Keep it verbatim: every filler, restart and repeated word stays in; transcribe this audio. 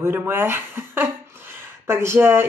Neuvědomuje. Takže.